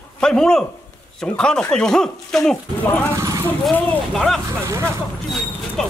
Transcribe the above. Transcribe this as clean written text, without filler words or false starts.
Phải muốn rồi, chúng khá nó có dùng hư, cho mu. Là, là, là, là, là, là.